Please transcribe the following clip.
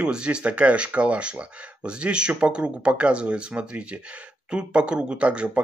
И вот здесь такая шкала шла. Вот здесь еще по кругу показывает, смотрите. Тут по кругу также.